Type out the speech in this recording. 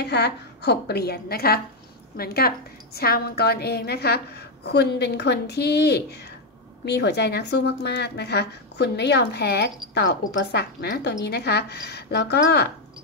นะคะ6เหรียญนะคะ เหมือนกับชาวมังกรเองนะคะ คุณเป็นคนที่ มีหัวใจนักสู้มากๆนะคะ คุณไม่ยอมแพ้ต่ออุปสรรคนะตรงนี้นะคะ แล้วก็